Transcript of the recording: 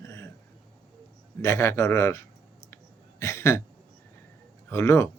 দেখা করার হলো।